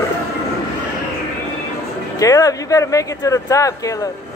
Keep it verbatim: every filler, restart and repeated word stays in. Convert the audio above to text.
Caleb, you better make it to the top, Caleb.